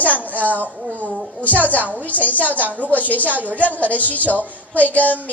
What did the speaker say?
像吴校长、吴玉成校长，如果学校有任何的需求，会跟。